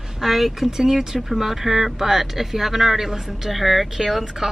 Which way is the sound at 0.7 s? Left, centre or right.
Centre.